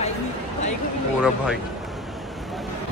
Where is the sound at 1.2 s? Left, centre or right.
Centre.